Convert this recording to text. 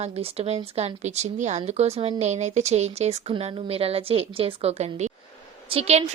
నాకు డిస్టర్బెన్స్గా అనిపించింది. అందుకోసమని నేనైతే చేంజ్ చేసుకున్నాను. మీరు అలా చేంజ్ చేసుకోకండి. చికెన్.